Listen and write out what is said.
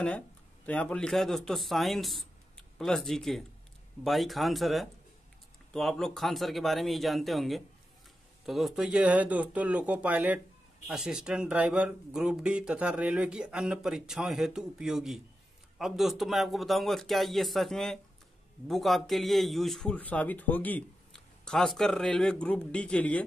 है। तो यहाँ पर लिखा है दोस्तों science plus GK by Khan sir है। तो आप लोग खान सर के बारे में ही जानते होंगे। तो दोस्तों ये है दोस्तों loco pilot, assistant driver, group D तथा रेलवे की अन्य परीक्षाओं हेतु उपयोगी। अब दोस्तों मैं आपको बताऊंगा क्या ये सच में बुक आपके लिए यूजफुल साबित होगी, खासकर railway group D के लिए।